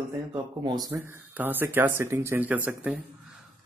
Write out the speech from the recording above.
चलते हैं तो आपको माउस में कहाँ से क्या सेटिंग चेंज कर सकते हैं।